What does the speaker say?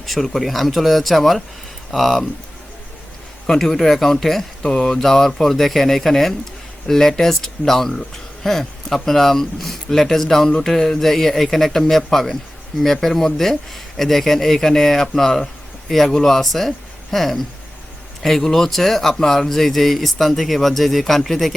শুরু করি। আমি চলে যাচ্ছি আমার কন্ট্রিবিউটর অ্যাকাউন্টে। তো যাওয়ার পর দেখেন এখানে লেটেস্ট ডাউনলোড, হ্যাঁ, আপনারা লেটেস্ট ডাউনলোডের যে এখানে একটা ম্যাপ পাবেন। ম্যাপের মধ্যে দেখেন এইখানে আপনার ইয়াগুলো আছে, হ্যাঁ, এইগুলো হচ্ছে আপনার যে যে স্থান থেকে বা যে যে কান্ট্রি থেকে।